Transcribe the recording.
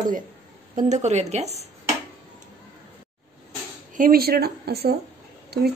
काढूयात, बंद करूयात गॅस. हे मिश्रण असं तुम्ही.